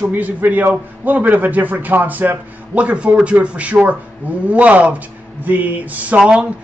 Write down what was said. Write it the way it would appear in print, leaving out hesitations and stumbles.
Music video, a little bit of a different concept. Looking forward to it for sure. Loved the song.